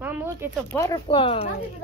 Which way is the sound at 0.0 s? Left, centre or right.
Centre.